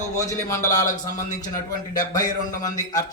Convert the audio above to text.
ఓజిలి మండలాలకు సంబంధించినటువంటి 72 మంది.